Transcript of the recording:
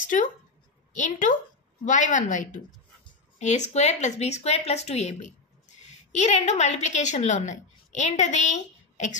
X2 into y1 y2, a square plus b square plus 2ab. ఈ రెండు మల్టిప్లికేషన్లో ఉన్నాయి. ఏంటది? ఎక్స్.